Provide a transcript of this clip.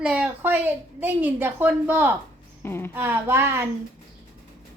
แล้วค่อยได้ยินแต่คนบอกว่าอัน